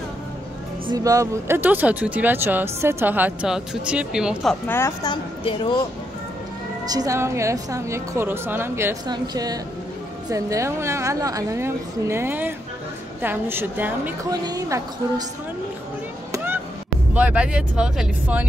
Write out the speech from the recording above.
زیبا بود. دو تا طوطی بچه ها، سه تا حتی طوطی بی. خب من رفتم درو چیزم هم گرفتم، یه کروسانم گرفتم که زنده بمونم. الان می‌رم خونه، دمنوشو دم می‌کنیم و کروسان می‌خوریم. وای، بعد یه اتفاق خیلی funny.